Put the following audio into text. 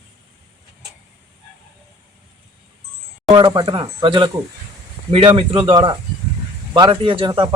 వేములవాడ పట్టణ ప్రజలకు మీడియా మిత్రుల ద్వారా భారతీయ జనతా.